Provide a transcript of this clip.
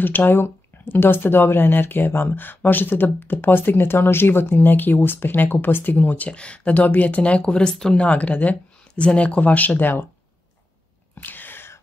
Slučaju, dosta dobra energija je vama. Možete da postignete ono životni neki uspeh, neko postignuće, da dobijete neku vrstu nagrade za neko vaše delo.